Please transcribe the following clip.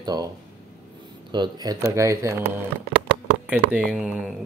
Ito. So, ito guys, ito yung